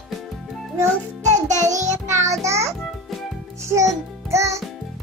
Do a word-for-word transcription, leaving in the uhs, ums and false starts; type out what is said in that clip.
Roasted dairy powder, sugar.